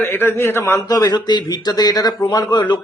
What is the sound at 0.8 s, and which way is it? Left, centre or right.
Speech, left.